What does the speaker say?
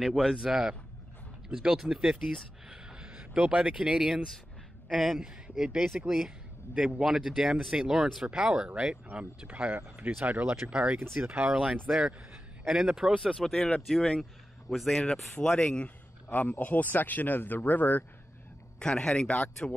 It was built in the 50s, built by the Canadians, and it basically, they wanted to dam the St. Lawrence for power, right? To produce hydroelectric power. You can see the power lines there. And in the process, what they ended up doing was they ended up flooding a whole section of the river, kind of heading back.